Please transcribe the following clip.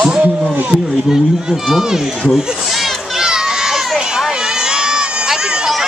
Sledgehammer on the carry, but we have a flag, folks. I can call.